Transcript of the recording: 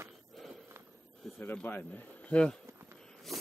Ist ja dabei, ne? Ja.